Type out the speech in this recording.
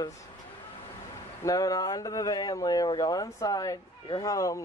No, not into the van, Leo. We're going inside. You're home.